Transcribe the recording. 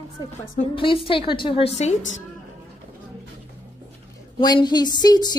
Please take her to her seat. When he seats